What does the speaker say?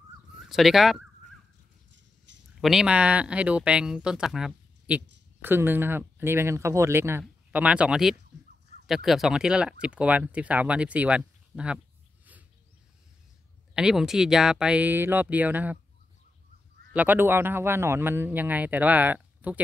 สวัสดีครับ วันนี้มาให้ดูแปลงต้นสักนะครับ อีกครึ่งนึงนะครับ อันนี้เป็นข้าวโพดเล็กนะครับ ประมาณ2อาทิตย์ จะเกือบ2อาทิตย์แล้วล่ะ10กว่าวัน13วัน14วันนะครับ อันนี้ผมฉีดยาไปรอบเดียวนะครับ เราก็ดูเอานะครับว่าหนอนมันยังไง แต่ว่าทุก